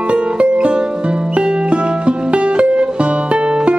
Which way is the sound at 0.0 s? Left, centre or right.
Right.